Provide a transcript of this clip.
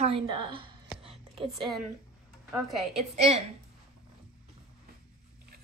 Kinda. I think it's in. Okay, it's in.